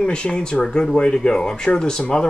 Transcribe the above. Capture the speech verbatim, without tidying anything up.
Machines are a good way to go. I'm sure there's some other